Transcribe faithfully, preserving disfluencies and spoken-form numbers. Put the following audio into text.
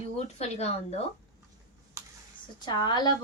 బ్యూటిఫుల్గా ఉందో. సో చాలా.